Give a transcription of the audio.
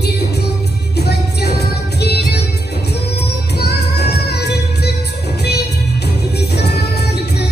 को बचा के रखूं पार तुझ पे निसार।